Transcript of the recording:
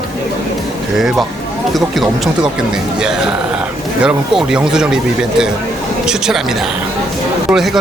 대박. 뜨겁긴 엄청 뜨겁겠네. 이야. 여러분 꼭 영수증 리뷰 이벤트 추천합니다.